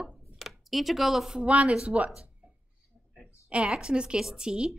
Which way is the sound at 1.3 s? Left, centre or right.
Right.